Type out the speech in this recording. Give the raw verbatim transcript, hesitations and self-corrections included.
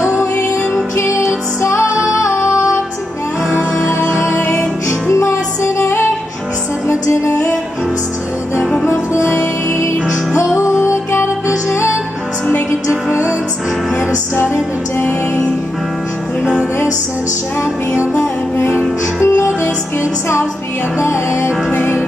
Wind can't stop tonight. My sinner, except my dinner is still there on my plate. Oh, I got a vision to make a difference, and it's starting today. But I know there's sunshine beyond that rain. I know there's good times beyond that pain.